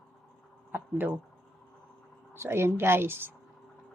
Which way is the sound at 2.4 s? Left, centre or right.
Right.